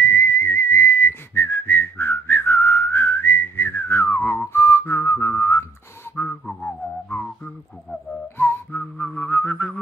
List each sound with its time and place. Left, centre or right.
0.0 s whistling: left
7.1 s music: left
8.4 s whistling: left